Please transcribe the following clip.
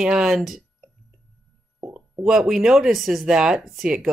And what we notice is that, see, it